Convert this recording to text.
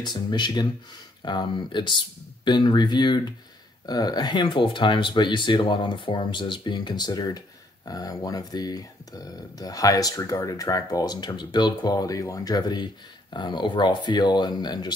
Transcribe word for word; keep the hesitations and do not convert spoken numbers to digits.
And Michigan. Um, it's been reviewed uh, a handful of times, but you see it a lot on the forums as being considered uh, one of the, the, the highest regarded trackballs in terms of build quality, longevity, um, overall feel, and, and just